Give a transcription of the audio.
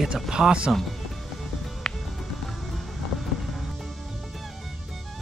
It's a possum.